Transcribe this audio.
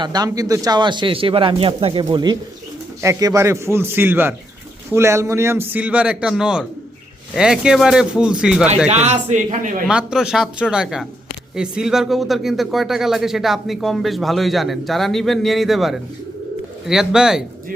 দাম কিন্তু চাওয়া শেষ। এবার আমি আপনাকে বলি, একেবারে ফুল সিলভার, ফুল অ্যালুমিনিয়াম সিলভার একটা নর, একেবারে ফুল সিলভার দেখেন, আছে এখানে ভাই। মাত্র 700 টাকা। এই সিলভার কবুতর কিনতে কয় টাকা লাগে সেটা আপনি কম বেশ ভালোই জানেন। যারা নিবেন নিয়ে নিতে পারেন। রিয়াদ ভাই।